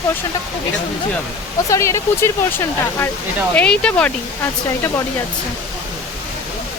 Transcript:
পোর্শনটা খুবই সুন্দর। এটা কুচি হবে। ও সরি, এটা কুচির পোর্শনটা, আর এটা এইটা বডি। আচ্ছা, এটা বডি যাচ্ছে।